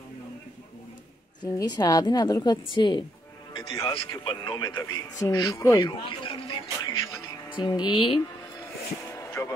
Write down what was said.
চিংড়ি সারাদিন আদর খাচ্ছে। इतिहास के पन्नों में दबी চিংড়ি কই? চিংড়ি।